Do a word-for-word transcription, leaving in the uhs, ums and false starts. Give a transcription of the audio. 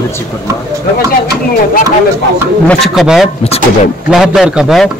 مچھ کباب۔ مچھ کباب۔ لعابدار کباب۔